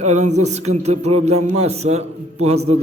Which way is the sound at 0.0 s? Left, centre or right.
Right.